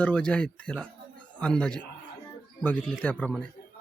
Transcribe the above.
दरवाजे आहेत त्याला अंदाजे बघितले त्याप्रमाणे.